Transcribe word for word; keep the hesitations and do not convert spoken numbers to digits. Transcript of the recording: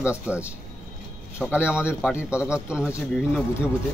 ব্যস্ত আছি। সকালে আমাদের পার্টির পতাকা উত্তোলন হয়েছে বিভিন্ন বুথে বুথে।